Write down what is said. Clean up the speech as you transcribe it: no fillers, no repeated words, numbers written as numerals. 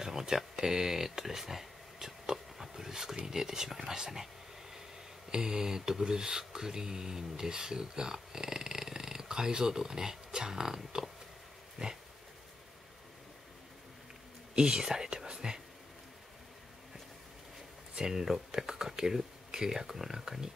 じゃあ、ですね、ちょっと、ブルースクリーン出てしまいましたね。ブルースクリーンですが、解像度がね、ちゃんと、ね、維持されてますね。1600×900 の中に。